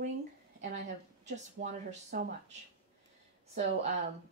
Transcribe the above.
And I have just wanted her so much. So